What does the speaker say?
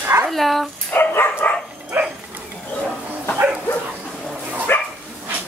Bella.